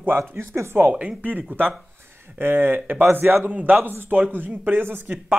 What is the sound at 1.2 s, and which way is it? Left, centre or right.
Speech, right.